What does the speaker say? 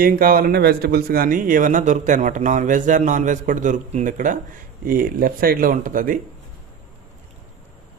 ఏం కావాలన్నా వెజిటబుల్స్ కానీ ఏమన్నా దొరుకుతాయి అనమాట. Non veg or non veg కూడా దొరుకుతుంది ఇక్కడ. ఈ లెఫ్ట్ సైడ్లో ఉంటుంది అది.